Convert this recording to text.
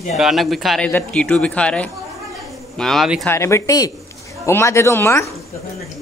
रौनक भी खा रहे इधर, टीटू भी खा रहे, मामा भी खा रहे। बेटी उम्मा दे दो उम्मा।